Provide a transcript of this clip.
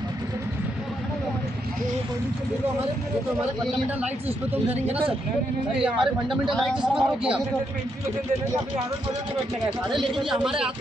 ये तो हमारे फंडामेंटल राइट्स, इसमें तो हम करेंगे ना सर। ये हमारे फंडामेंटल राइट्स, इसमें रोकिए आप। अरे लेकिन ये हमारे हाथ।